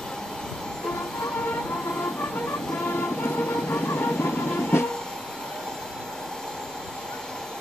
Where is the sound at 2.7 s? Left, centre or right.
Left.